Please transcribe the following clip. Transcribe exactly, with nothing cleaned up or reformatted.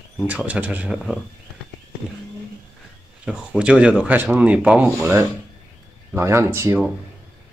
你瞅瞅瞅瞅，这胡舅舅都快成你保姆了，老让你欺负。